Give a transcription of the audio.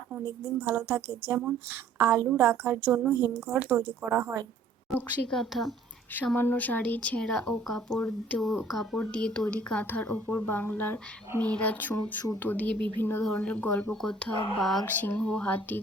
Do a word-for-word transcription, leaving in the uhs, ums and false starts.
অনেক দিন ভালো থাকে, যেমন আলু রাখার জন্য হিমঘর তৈরি করা হয়। নকশি কাঁথা সামান্য শাড়ি, ছেঁড়া ও কাপড় কাপড় দিয়ে তৈরি কাঁথার ওপর বাংলার মেয়েরা ছুঁচ সুতো দিয়ে বিভিন্ন ধরনের গল্পকথা, বাঘ, সিংহ, হাতি।